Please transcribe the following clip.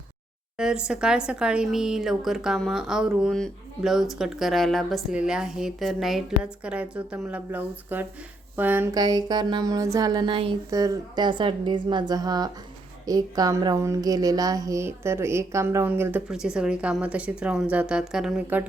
तर सकाळ सकाळी मी लवकर कामं आवरून ब्लाऊज कट करायला बसलेले आहे. तर नाईटलाच करायचं होतं मला ब्लाऊज कट, पण काही कारणामुळं झालं नाही. तर त्यासाठीच माझा हा एक काम राहून गेलेला आहे. तर एक काम राहून गेलं तर पुढची सगळी कामं तशीच राहून जातात, कारण मी कट.